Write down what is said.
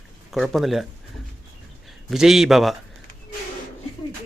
കുഴപ്പമൊന്നുമില്ല. വിജയ് ഭവ.